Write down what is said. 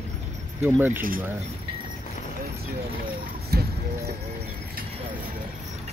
He'll mention that. I didn't see it on the Sephora or.